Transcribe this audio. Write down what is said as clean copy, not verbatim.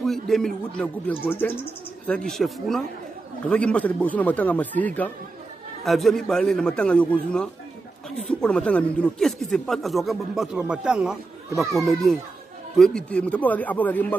Puis 2008 na groupe ya Golden, azalaki chef kuna, azwaki mbasa liboso na matanga Masirika, azwa mibale na matanga Yokozuna, asusu oyo na matanga Minduno. Qu'est-ce qui se passe? Azwaka bambato bamatanga ya bacomédien, toyebi te. Moto abokaki.